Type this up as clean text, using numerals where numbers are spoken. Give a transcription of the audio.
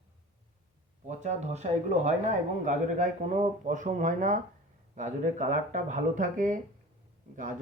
পচা ধসা এগুলো হয় না এবং গাজরের গায়ে কোনো পশম হয় না, গাজরের কালারটা ভালো থাকে। গাজর।